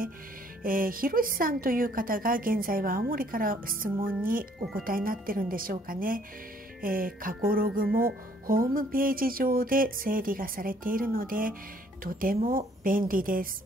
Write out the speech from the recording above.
ひろしさんという方が現在は青森から質問にお答えになってるんでしょうかね。過去ログもホームページ上で整理がされているのでとても便利です。